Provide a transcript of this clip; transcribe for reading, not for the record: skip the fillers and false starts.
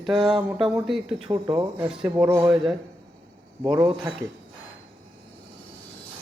এটা মোটামুটি একটু ছোট, এর চেয়ে বড় হয়ে যায়, বড়ও থাকে।